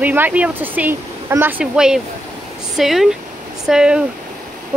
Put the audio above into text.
We might be able to see a massive wave soon, so.